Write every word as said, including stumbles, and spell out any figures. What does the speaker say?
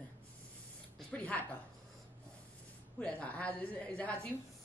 It's pretty hot though. Ooh, that's hot. How is it, is it hot to you?